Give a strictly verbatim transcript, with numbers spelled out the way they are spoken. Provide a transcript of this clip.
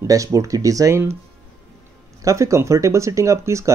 Dashboard की design, काफ़ी comfortable seating आपको इस कार।